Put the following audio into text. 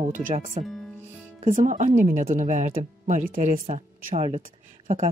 Avutacaksın. Kızıma annemin adını verdim. Marie Theresa, Charlotte. Fakat